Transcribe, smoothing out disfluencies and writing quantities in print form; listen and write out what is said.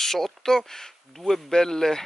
Sotto due belle